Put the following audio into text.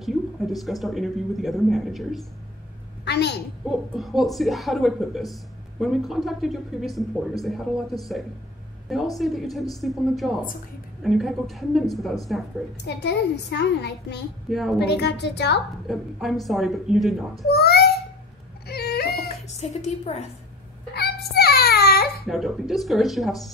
You. I discussed our interview with the other managers. I'm in. Well, see, how do I put this? When we contacted your previous employers, they had a lot to say. They all say that you tend to sleep on the job. It's okay, babe. And you can't go 10 minutes without a snack break. That doesn't sound like me. Yeah, well... But I got the job? I'm sorry, but you did not. What? Okay, just take a deep breath. I'm sad. Now, don't be discouraged. You have